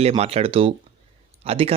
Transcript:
మాట్లాడుతూ అధికార.